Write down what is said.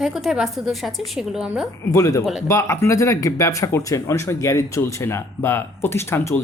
কোথায় বাস্তুদোষ আছে সেগুলো আমরা বলে দেবো। বা আপনারা যারা ব্যবসা করছেন, অনেক সময় গ্যারেজ চলছে না বা প্রতিষ্ঠান চলছে।